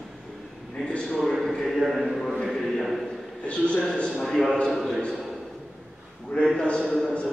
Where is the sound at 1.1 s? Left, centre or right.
Centre.